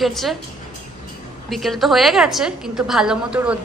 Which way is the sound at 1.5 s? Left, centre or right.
Centre.